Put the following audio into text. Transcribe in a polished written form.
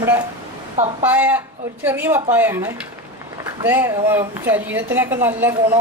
നമ്മുടെ പപ്പായ, ഒരു ചെറിയ പപ്പായയാണ് ഇത്. ശരീരത്തിനൊക്കെ നല്ല ഗുണം.